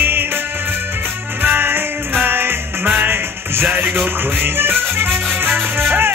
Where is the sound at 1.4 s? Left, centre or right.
Right.